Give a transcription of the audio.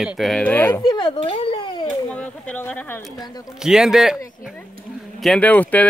Ese dedo. Sí me duele. Yo como veo que te lo agarras al... ¿Quién de ustedes?